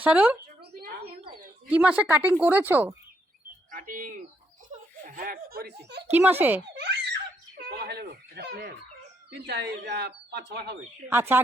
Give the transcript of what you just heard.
সারুল, কি মাসে কাটিং করেছো? কাটিং হ্যাঁ করেছি। কি মাসে? কমা হলো 3, 4, 5, 6 মাস হবে। আচ্ছা।